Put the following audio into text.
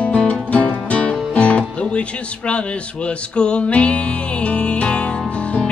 The witch's promise was coming.